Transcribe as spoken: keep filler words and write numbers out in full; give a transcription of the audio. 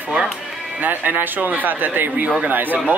Four. And I, and I show them the fact that they reorganized it.